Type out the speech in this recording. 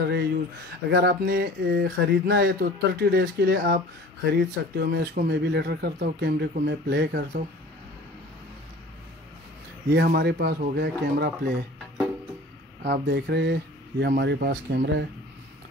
रहे यूज़। अगर आपने ख़रीदना है तो 30 डेज़ के लिए आप ख़रीद सकते हो। मैं इसको मैं भी लेटर करता हूँ, कैमरे को मैं प्ले करता हूँ। ये हमारे पास हो गया कैमरा प्ले, आप देख रहे हैं ये हमारे पास कैमरा है।